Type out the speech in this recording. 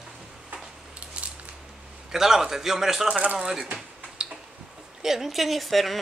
Καταλάβατε, 2 μέρες τώρα θα κάνω edit. Είναι πιο ενδιαφέρον.